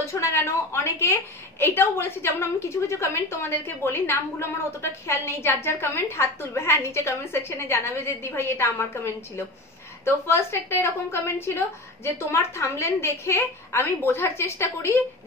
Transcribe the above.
বলছো না কেন? অনেকে এইটাও বলেছে, যেমন আমি কিছু কিছু কমেন্ট তোমাদেরকে বলি, নামগুলো আমার অতটা খেয়াল নেই, যার যার কমেন্ট হাত তুলবে, হ্যাঁ নিচে কমেন্ট সেকশনে জানাবে যে দি ভাই এটা আমার কমেন্ট ছিল। তো ফার্স্ট একটা এরকম কমেন্ট ছিল যে তোমার থাম্বনেল দেখে আমি বোঝার চেষ্টা করি।